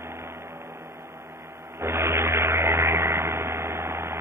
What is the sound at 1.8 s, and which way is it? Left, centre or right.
Vehicle, right.